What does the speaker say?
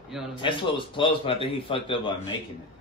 You know what I'm saying? Tesla was close, but I think he fucked up by making it.